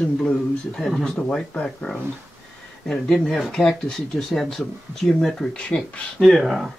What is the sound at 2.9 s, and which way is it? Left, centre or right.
A man's voice, centre.